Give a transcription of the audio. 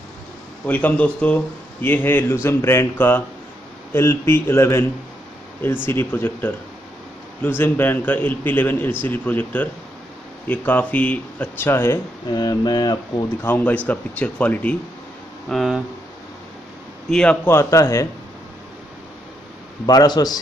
Welcome दोस्तों, ये है लूजम ब्रांड का LP11 LCD projector. लूजम brand का LP11 LCD projector ये काफ़ी अच्छा है। मैं आपको दिखाऊंगा इसका पिक्चर क्वालिटी। ये आपको आता है 1280।